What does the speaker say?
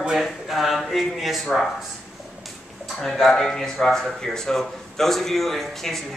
With igneous rocks. And we've got igneous rocks up here. So those of you, in case you